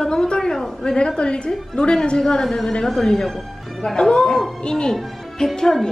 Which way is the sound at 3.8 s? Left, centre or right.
Left.